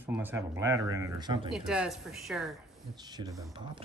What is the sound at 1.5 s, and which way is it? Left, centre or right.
Speech, centre.